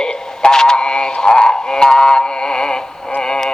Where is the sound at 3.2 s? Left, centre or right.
Centre.